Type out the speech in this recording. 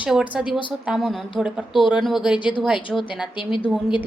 शेवटचा दिवस होता म्हणून थोडेफार तोरण वगैरे जे धुवायचे होते ना, ते मी धुवून घेतले.